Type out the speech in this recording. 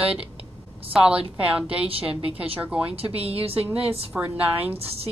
Solid foundation, because you're going to be using this for 9